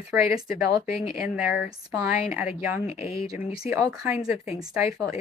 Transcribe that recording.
Arthritis developing in their spine at a young age. I mean, you see all kinds of things, stifle